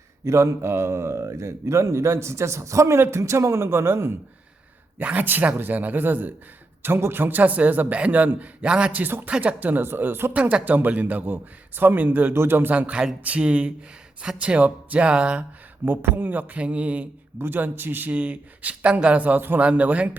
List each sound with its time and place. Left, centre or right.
0.3 s speech: right
4.9 s speech: right
10.3 s speech: right
12.3 s speech: right
12.9 s speech: centre
13.2 s speech: centre
15.9 s speech: right
16.6 s speech: centre
17.3 s speech: right